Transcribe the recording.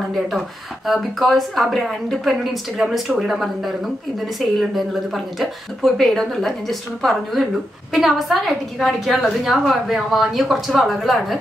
കേട്ടോ. Because ആ brand ഇപ്പം എന്നോട് ഇൻസ്റ്റാഗ്രാമിൽ സ്റ്റോറി ഇടാൻ പറഞ്ഞിട്ടുണ്ടായിരുന്നു, ഇതിന് സെയിൽ ഉണ്ട് എന്നുള്ളത് പറഞ്ഞിട്ട്. ഇത് പോയി പേടൊന്നുമില്ല, ഞാൻ ജസ്റ്റ് ഒന്ന് പറഞ്ഞു എന്നേ ഉള്ളൂ. പിന്നെ അവസാനമായിട്ട് എനിക്ക് കാണിക്കാനുള്ളത് ഞാൻ വാങ്ങിയ കുറച്ച് വളകളാണ്.